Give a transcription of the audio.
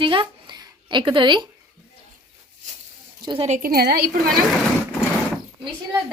ఈజీగా ఎక్కుతుంది. చూసారు, ఎక్కింది కదా. ఇప్పుడు మనం మిషన్లో.